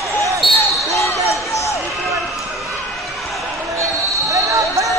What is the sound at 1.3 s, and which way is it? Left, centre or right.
Music, left.